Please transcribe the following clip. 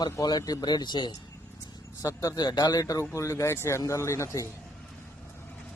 Quality bread છે. 17થી 18 litre ઉપરની ગાય છે, અંદરની નથી.